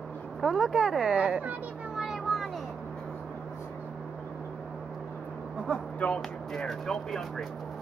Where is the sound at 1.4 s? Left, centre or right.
Right.